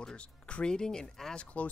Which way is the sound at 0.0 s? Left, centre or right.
Centre.